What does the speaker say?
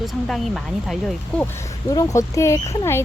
상당히 많이 달려 있고, 이런 겉에 큰 아이.